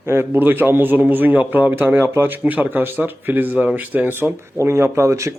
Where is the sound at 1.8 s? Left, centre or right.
Right.